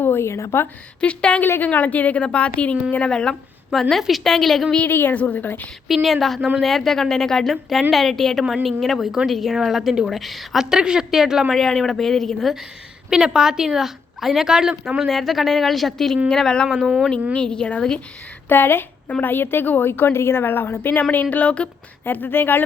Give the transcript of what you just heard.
പോവുകയാണ്. അപ്പോൾ fish ടാങ്കിലേക്കും connect ചെയ്തേക്കുന്ന പാത്തിയിൽ ഇങ്ങനെ വെള്ളം വന്ന് ഫിഷ് ടാങ്കിലേക്കും വീഴുകയാണ് സുഹൃത്തുക്കളെ. പിന്നെ എന്താ, നമ്മൾ നേരത്തെ കണ്ടതിനെക്കാട്ടിലും രണ്ടിരട്ടിയായിട്ട് മണ്ണ് ഇങ്ങനെ പോയിക്കൊണ്ടിരിക്കുകയാണ് വെള്ളത്തിന്റെ കൂടെ. അത്രയ്ക്ക് ശക്തിയായിട്ടുള്ള മഴയാണ് ഇവിടെ പെയ്തിരിക്കുന്നത്. പിന്നെ പാത്തിന്ന് അതിനെക്കാട്ടിലും നമ്മൾ നേരത്തെ കണ്ടതിനേക്കാളും ശക്തിയിൽ ഇങ്ങനെ വെള്ളം വന്നുകൊണ്ട് ഇങ്ങനെ ഇരിക്കുകയാണ്. അത് താഴെ നമ്മുടെ അയ്യത്തേക്ക് പോയിക്കൊണ്ടിരിക്കുന്ന വെള്ളമാണ്. പിന്നെ നമ്മുടെ ഇന്റർലോക്ക് നേരത്തേക്കാളും.